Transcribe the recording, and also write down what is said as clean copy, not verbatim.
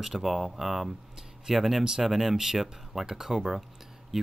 First of all, if you have an M7M ship like a Cobra, you